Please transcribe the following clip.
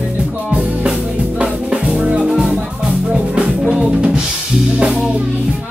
In the car, we can blaze up, getting real high like my bro Whoa. Never hold me.